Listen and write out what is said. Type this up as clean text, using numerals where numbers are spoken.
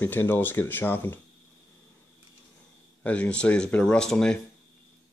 Me $10 to get it sharpened. As you can see, there's a bit of rust on there.